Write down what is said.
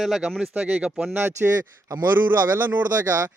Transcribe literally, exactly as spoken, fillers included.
ಎಲ್ಲ ಗಮನಿಸಿದಾಗ ಈಗ ಪೊನ್ನಾಚಿ, ಮರೂರು ಅವೆಲ್ಲ ನೋಡಿದಾಗ.